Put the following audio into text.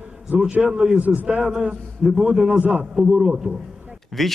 Злочинної системи не буде назад повороту.